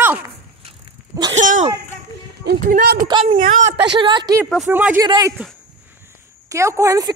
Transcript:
Não! Empinando o caminhão até chegar aqui, pra eu filmar direito. Que eu correndo fica.